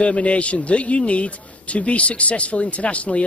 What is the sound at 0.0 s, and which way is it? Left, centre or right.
Speech, left.